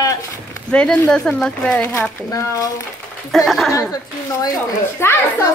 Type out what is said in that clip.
Zayden doesn't look very happy. No. He said you guys are too noisy. That is so